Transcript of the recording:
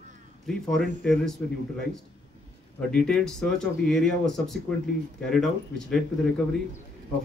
Three foreign terrorists were neutralized. A detailed search of the area was subsequently carried out, which led to the recovery of